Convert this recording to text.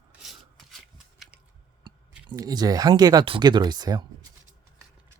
이제 한 개가 두 개 들어있어요.